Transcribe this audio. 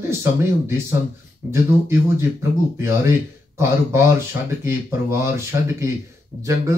سمیں ہوندے سن جدوں ایہو جیہے پربھو پیارے گھر بار چھڈ کے، پریوار چھڈ کے جنگل۔